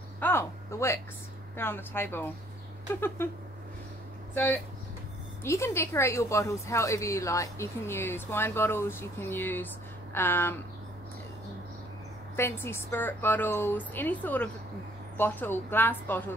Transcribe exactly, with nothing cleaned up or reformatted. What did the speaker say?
Oh, the wicks, they're on the table. So you can decorate your bottles however you like. You can use wine bottles, you can use um, fancy spirit bottles, any sort of bottle, glass bottle.